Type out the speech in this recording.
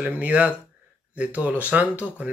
Solemnidad de Todos los Santos, con el